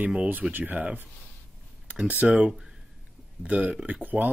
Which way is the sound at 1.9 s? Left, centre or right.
Right.